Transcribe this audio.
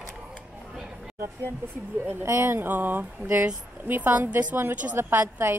Sarap yan kasi blue elephant. Ayan, oh. We found this one, which is the pad thai.